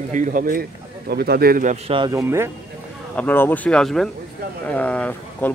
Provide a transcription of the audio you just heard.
ভিড় হবে, তবে তাদের ব্যবসা জমবে। আপনারা অবশ্যই আসবেন।